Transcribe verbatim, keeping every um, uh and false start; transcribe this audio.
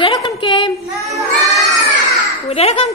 ده رقم كام؟ وده رقم.